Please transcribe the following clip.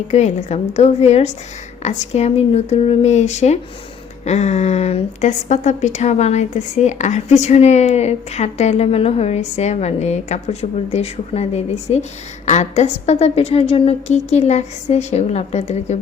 Welcome. তো viewers, আজকে আমি নতুন রুমে এসে তেজপাতা পিঠা বানাইতেছি। আর পিছনে খাটটা এলোমেলো হয়েছে, মানে কাপড় চোপড় দিয়ে শুকনা দিয়ে দিছি। আর তেজপাতা পিঠার জন্য কি কি লাগছে সেগুলো আপনাদেরকে